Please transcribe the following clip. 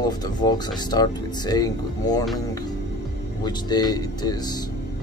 Of the vlogs I start with saying good morning, which day it is.